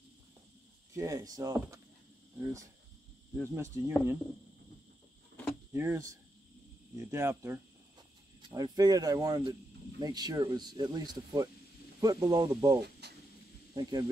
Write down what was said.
Okay, so there's Mr. Union. Here's the adapter. I figured I wanted to make sure it was at least a foot below the boat. I think I'd